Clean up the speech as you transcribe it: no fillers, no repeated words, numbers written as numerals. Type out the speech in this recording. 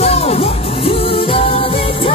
To the